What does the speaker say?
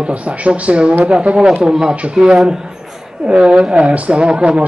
Aztán sok szél volt, de hát a Balaton már csak ilyen, ehhez kell alkalmazni.